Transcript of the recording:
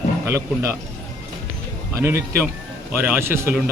కలగకుండా అనునిత్యం వారి ఆశీస్సులు.